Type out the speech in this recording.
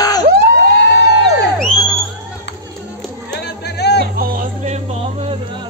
Ovozim bormi?